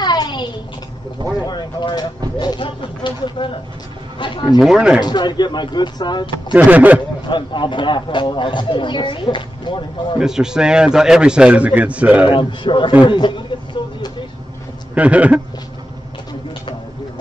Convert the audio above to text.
Hi. Good morning. How are you? Good morning. Try to get my good side. I'm back. I'll stay on this. Morning. How are you? Mr. Sands, every side is a good side. I'm sure. My good side here.